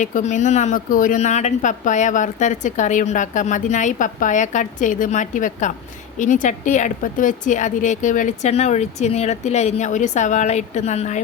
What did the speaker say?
ഇന്ന് നമുക്ക് ഒരു നാടൻ പപ്പായ വറുത്തരച്ച് കറി ഉണ്ടാക്കാം. അതിനായി പപ്പായ കട്ട് ചെയ്ത് മാറ്റി വെക്കാം. ഇനി ചട്ടി അടുപ്പത്ത് വെച്ച് അതിലേക്ക് വെളിച്ചെണ്ണ ഒഴിച്ച് നീളത്തിലരിഞ്ഞ ഒരു സവാള ഇട്ട് നന്നായി.